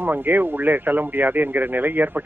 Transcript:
அங்கே உள்ளே செல்ல முடியாது என்கிற நிலை ஏற்பட்டு.